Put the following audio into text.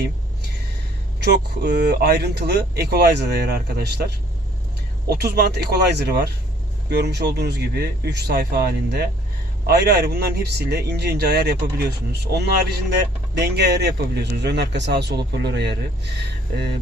Çok ayrıntılı equalizer ayarı arkadaşlar. 30 band equalizer'ı var. Görmüş olduğunuz gibi 3 sayfa halinde. Ayrı ayrı bunların hepsiyle ince ince ayar yapabiliyorsunuz. Onun haricinde denge ayarı yapabiliyorsunuz. Ön arka sağ sol hoparlör ayarı.